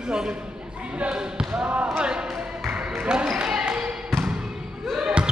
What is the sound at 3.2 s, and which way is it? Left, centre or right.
Basketball bounce, centre.